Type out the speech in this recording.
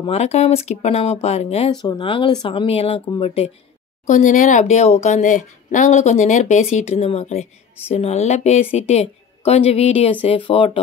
மறக்காமல் ஸ்கிப் பண்ணாமல் பாருங்கள். ஸோ நாங்களும் சாமியெல்லாம் கும்பிட்டு கொஞ்ச நேரம் அப்படியே உட்காந்து நாங்களும் கொஞ்ச நேரம் பேசிகிட்டு இருந்தோம் மக்களே. ஸோ நல்லா பேசிட்டு கொஞ்சம் வீடியோஸு ஃபோட்டோ.